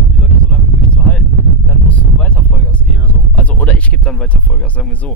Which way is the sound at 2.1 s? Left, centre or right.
Left.